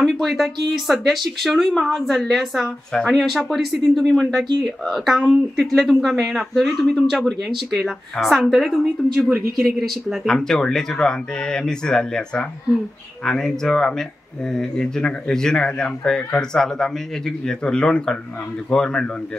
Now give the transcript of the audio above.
आमी पळयता की सद्या शिक्षणूय महाग जाल्लें आसा आनी अशा परिस्थितीन तुमी म्हणटा की काम तितलें तुमकां मेळना, तरी तुमी तुमच्या भुरग्यांक शिकयला. सांगतले तुमी तुमची भुरगीं कितें कितें शिकला ते? आमचे व्हडले चेडूं आहा ते MEC जाल्ले आसा. आनी जो आमी येजना खातीर आमकां खर्च आलो तो आमी हेतून लोन काडलो, आमचे गव्हर्मेंट लोन केलें.